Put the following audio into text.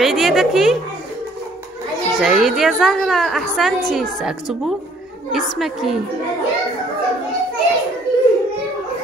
بعيد يدك. جيد يا زهرة، أحسنتي. سأكتب اسمك.